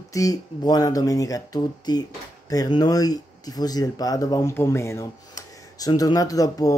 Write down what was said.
Tutti, buona domenica a tutti. Per noi tifosi del Padova un po' meno. Sono tornato dopo